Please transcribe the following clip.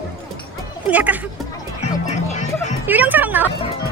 근데 약간 유령처럼 나와.